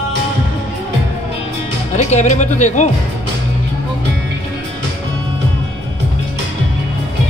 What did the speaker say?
अरे कैमरे में तो देखो।